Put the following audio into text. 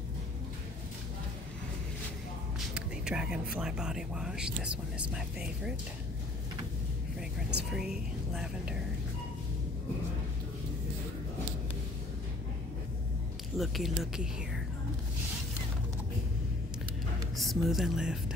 The Dragonfly Body Wash. This one is my favorite. Fragrance free, lavender. Looky, looky here. Smooth and Lift.